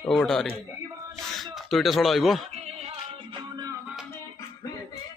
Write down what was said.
ও ওটা আরে। তো এটা ছড়া অইব।